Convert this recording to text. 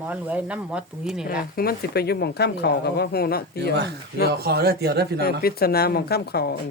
มอรวยน้ำหมอตุ๋ยนี่ล่ะ คือมันสิไปอยู่หม่องค้ำเขาก็บ่ฮู้เนาะเตียว เดี๋ยวคอเด้อเตียวเด้อพี่น้องเนาะ ปริศนาหม่องค้ำเขา